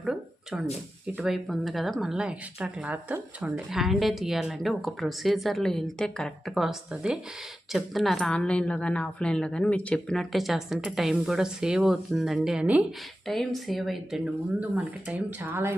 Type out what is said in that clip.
ఇప్పుడు చూడండి, ఇటువైపు ఉంది కదా మళ్ళీ ఎక్స్ట్రా క్లాత్. చూడండి, హ్యాండే తీయాలండి. ఒక ప్రొసీజర్లో వెళ్తే కరెక్ట్గా వస్తుంది. చెప్తున్నారు ఆన్లైన్లో కానీ ఆఫ్లైన్లో కానీ మీరు చెప్పినట్టే చేస్తుంటే టైం కూడా సేవ్ అవుతుందండి అని. టైం సేవ్ అవుతుందండి. ముందు మనకి టైం చాలా.